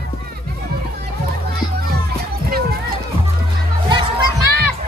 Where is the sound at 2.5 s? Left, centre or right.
Right.